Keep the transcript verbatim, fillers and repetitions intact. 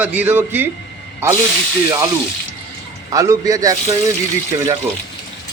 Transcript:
দিয়ে দেবো কি আলু দিচ্ছি, আলু আলু পেঁয়াজ একসঙ্গে দিয়ে দিচ্ছি আমি, দেখো।